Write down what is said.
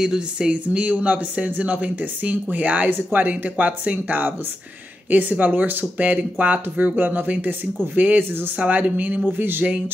De R$ 6.995,44. Esse valor supera em 4,95 vezes o salário mínimo vigente.